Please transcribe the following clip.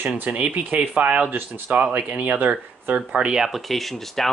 It's an APK file. Just install it like any other third-party application. Just download.